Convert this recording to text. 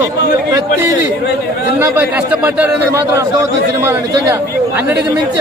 ప్రతిదీ చిన్నబ్బాయి కష్టపడ్డాడు అనేది మాత్రం అర్థమవుతుంది సినిమాలో. నిజంగా అన్నిటికి మించి.